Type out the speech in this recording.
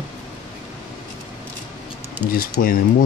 Дисплейный.